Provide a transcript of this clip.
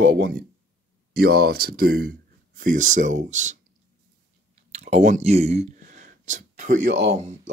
What I want you are to do for yourselves. I want you to put your arm.